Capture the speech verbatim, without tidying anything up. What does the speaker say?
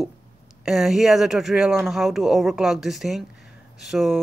Uh, he has a tutorial on how to overclock this thing. So.